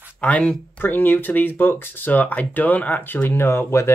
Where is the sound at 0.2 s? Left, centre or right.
Left.